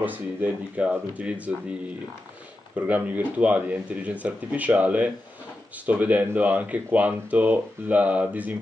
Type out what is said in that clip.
Si dedica all'utilizzo di programmi virtuali e intelligenza artificiale, sto vedendo anche quanto la